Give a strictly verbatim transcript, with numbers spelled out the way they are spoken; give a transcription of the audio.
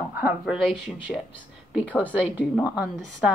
Have relationships because they do not understand.